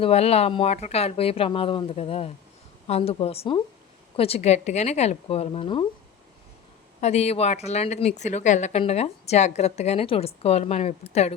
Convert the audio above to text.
అందువల్ల మోటార్ కాలిపోయే ప్రమాదం ఉంది కదా, అందుకోసం కొంచెం గట్టిగానే కలుపుకోవాలి మనం. అది వాటర్ లాంటిది మిక్సీలోకి వెళ్ళకుండా జాగ్రత్తగానే తుడుచుకోవాలి మనం ఎప్పుడు తడి.